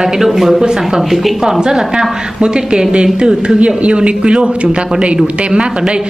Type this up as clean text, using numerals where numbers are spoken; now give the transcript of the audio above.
Cái độ mới của sản phẩm thì cũng còn rất là cao. Một thiết kế đến từ thương hiệu Uniqlo, chúng ta có đầy đủ tem mác ở đây.